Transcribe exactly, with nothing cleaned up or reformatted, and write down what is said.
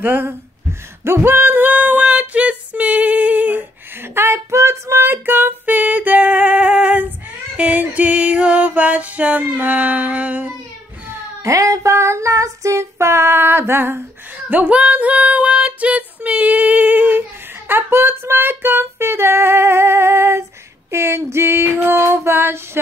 The one who watches me, I put my confidence in Jehovah Shammah. Everlasting Father, the one who watches me, I put my confidence in Jehovah Shammah.